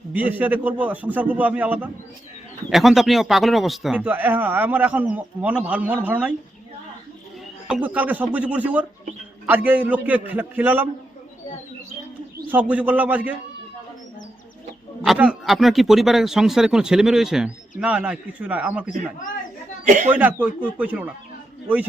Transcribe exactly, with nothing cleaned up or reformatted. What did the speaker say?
বিয়ে সাথে করবো, সংসার করবো আমি আলাদা। এখন তো আপনি পাগলের অবস্থা। কিন্তু হ্যাঁ, আমার এখন ম- মন ভালো মন ভালো নাই। সব- কালকে সব কিছু করছি ওর, আজকে এই লোককে খেলা- খেলালাম, সব কিছু করলাম আজকে। আপনার আপনার কি পরিবারের সংসারে কোনো ছেলে মেয়ে রয়েছে? না না, কিছু নাই, আমার কিছু নাই। কই না, কই কই- কই ছিল না ওই।